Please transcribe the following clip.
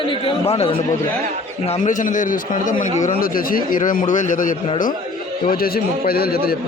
బాగున్నాయి రెండు పోతులు. ఇంకా అమరీష్ అన్న దగ్గర చూసుకున్నట్లయితే మనకి ఇవి రెండు వచ్చేసి 23,000 జత చెప్పినాడు. ఇవి వచ్చేసి 35,000 జత చెప్పినాడు.